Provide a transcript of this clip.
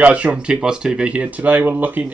Guys, Sean from TechBoss TV here. Today we're looking